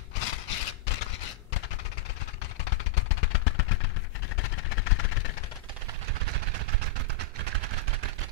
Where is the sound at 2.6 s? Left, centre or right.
Left.